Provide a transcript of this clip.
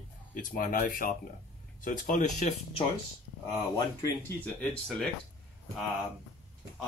It's my knife sharpener. So it's called a Chef's Choice 120. It's an Edge Select.